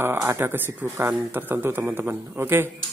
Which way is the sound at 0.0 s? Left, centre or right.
Right.